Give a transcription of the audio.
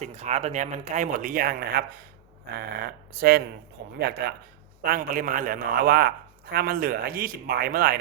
สินค้าตัวนี้มันใกล้หมดหรือยังนะครับ เช่นผมอยากจะตั้งปริมาณเหลือน้อยว่า ถ้ามันเหลือ 20 ใบเมื่อไหร่